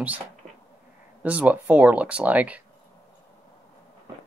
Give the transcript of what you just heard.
This is what 4 looks like.